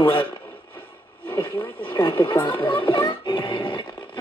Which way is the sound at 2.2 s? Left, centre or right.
Left.